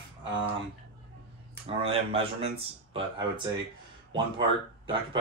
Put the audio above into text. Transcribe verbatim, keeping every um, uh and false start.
Um, I don't really have measurements, but I would say one part Doctor